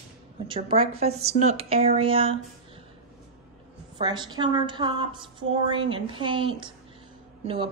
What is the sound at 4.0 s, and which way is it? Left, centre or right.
A woman's voice, centre.